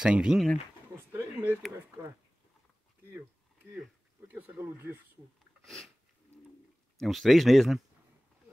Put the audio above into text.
Sem vinho, né? Uns 3 meses que vai ficar. Aqui, ó. Aqui, ó. Por que essa galudice sua? É uns 3 meses, né?